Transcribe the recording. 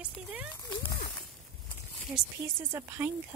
You see that? Yeah. There's pieces of pine cone.